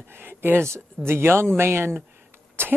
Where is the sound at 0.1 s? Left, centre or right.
Right.